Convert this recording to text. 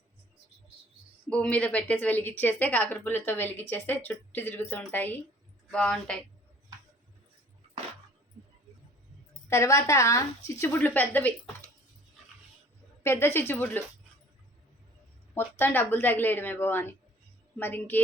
భూమి మీద పెట్టేసి వెలిగించేస్తే, కాకరపుల్లతో వెలిగించేస్తే చుట్టూ తిరుగుతూ ఉంటాయి, బాగుంటాయి. తర్వాత చిచ్చుబుడ్లు, పెద్దవి, పెద్ద చిచ్చుబుడ్లు. మొత్తం డబ్బులు తగిలేయడమే భవాని. మరి ఇంకే.